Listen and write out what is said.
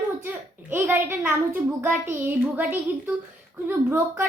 হচ্ছে, এই গাড়িটার নাম হচ্ছে বুগাটি। এই বুগাটি কিন্তু কোনো ব্রোকার।